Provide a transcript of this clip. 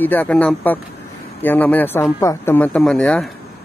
Tidak akan nampak yang namanya sampah teman-teman ya.